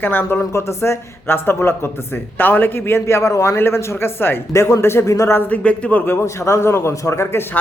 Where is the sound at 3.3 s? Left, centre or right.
Left.